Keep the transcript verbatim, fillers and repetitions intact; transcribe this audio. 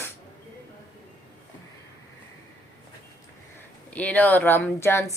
ಏನೋ ರಂಜಾನ್.